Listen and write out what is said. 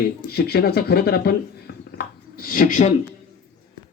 शिक्षणाचा खरं तर आपण शिक्षण.